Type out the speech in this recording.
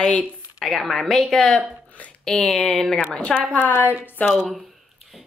I got my makeup and I got my tripod. So